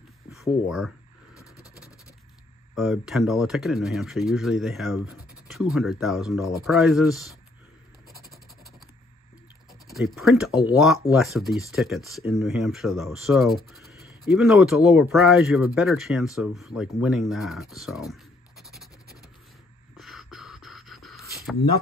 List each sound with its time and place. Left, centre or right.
0.3 s speech: centre
1.3 s coin: centre
2.7 s speech: centre
9.8 s speech: centre
20.0 s beatboxing: centre
21.3 s a sound: centre